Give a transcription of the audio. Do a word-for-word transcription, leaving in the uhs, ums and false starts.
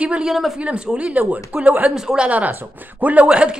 كيبان لي أنا ما في لا مسؤولين لا والو، كل واحد مسؤول على راسه، كل واحد.